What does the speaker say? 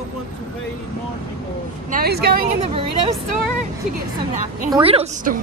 Now he's going in the burrito store to get some napkins. Burrito store?